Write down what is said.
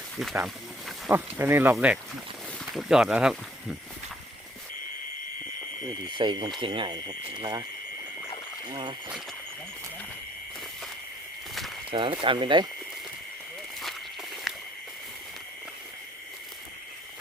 ติดตาม อ๋อ แค่นี้รอบแรก สุดยอดแล้วครับ นี่ที่ใส่มันง่ายๆ ครับนะ สถานการณ์เป็นไง